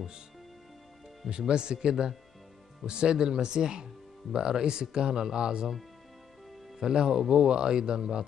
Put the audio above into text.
مش بس كده، والسيد المسيح بقى رئيس الكهنة الأعظم، فله أبوة أيضا.